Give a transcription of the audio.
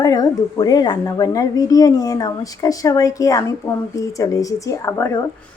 আবারও দুপুরে রান্নাবান্নার ভিডিও নিয়ে। নমস্কার সবাইকে, আমি পম্পি চলে এসেছি আবারও।